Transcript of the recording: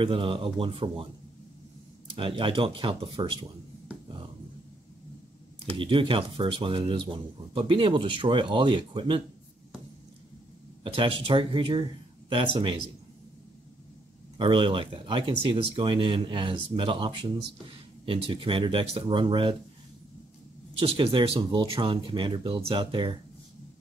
Than a 1-for-1. I don't count the first one. If you do count the first one, then it is 1-for-1. But being able to destroy all the equipment attached to target creature, that's amazing. I really like that. I can see this going in as meta options into commander decks that run red, just because there are some Voltron commander builds out there.